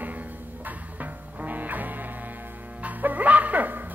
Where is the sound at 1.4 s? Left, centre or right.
Right.